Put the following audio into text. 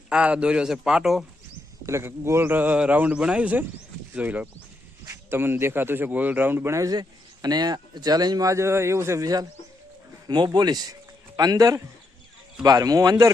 આ દોર્યો છે પાટો, એટલે કે ગોળ રાઉન્ડ બનાવ્યું છે. જોઈ લો, તમને દેખાતું છે, ગોળ રાઉન્ડ બનાવ્યું છે. અને ચેલેન્જમાં આજ એવું છે વિશાલ, હું બોલીશ અંદર બહાર, હું અંદર.